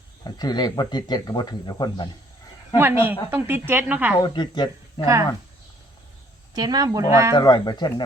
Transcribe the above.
คันซื้อเลขบ่ติดเจ็ดก็บ่ถือแล้วคนบัดนี้ งวดนี้ต้องติดเจ็ดเนาะค่ะ โอ้ติดเจ็ดแน่นอน เจ็ดมาบนล่าง บ่ว่าจะ100% นะ